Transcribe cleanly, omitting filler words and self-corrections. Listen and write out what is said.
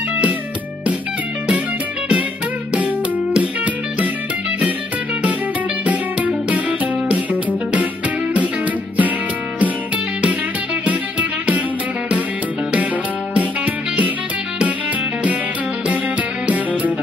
(no speech)